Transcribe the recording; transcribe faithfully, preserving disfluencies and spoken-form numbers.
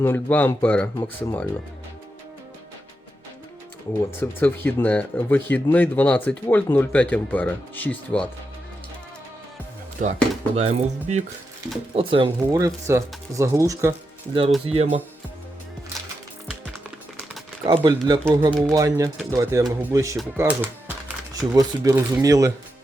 нуль цілих дві десятих ампера максимально. От, це, це вхідне. Вихідний дванадцять вольт, нуль цілих п'ять десятих ампера, шість ватт. Так, відкладаємо в бік. Оце я вам говорив, це заглушка для роз'єма. Кабель для програмування. Давайте я вам його ближче покажу, щоб ви собі розуміли.